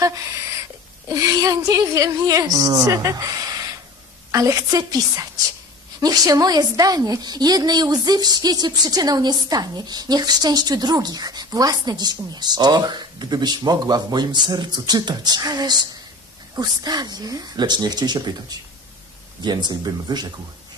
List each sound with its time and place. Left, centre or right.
0.0 s a woman's voice: right
4.3 s a woman's voice: right
19.4 s speech: right